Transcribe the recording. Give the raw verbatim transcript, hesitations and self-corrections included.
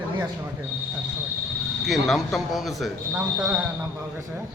নিয়ে আসলাম আর কি তার সবাই। কি নাম টাম পাওয়া গেছে? নামটা, হ্যাঁ, নাম পাওয়া গেছে।